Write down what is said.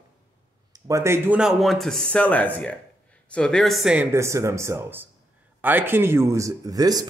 But they do not want to sell as yet. So they're saying this to themselves. I can use this